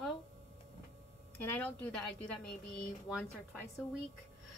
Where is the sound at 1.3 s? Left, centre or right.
Centre.